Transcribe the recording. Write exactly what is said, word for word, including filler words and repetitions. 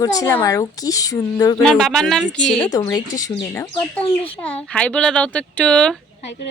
করছিলাম আর ও কি সুন্দর করে তোমার বাবার উত্তর নাম কি? দিচ্ছিল, তোমরা একটু শুনে নাও। গৌতম বিশ্বাস। হাই বলে দাও তো একটু।